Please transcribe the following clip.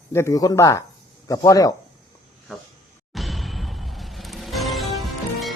อย่าถือคนบ้าก็พอแล้ว ครับ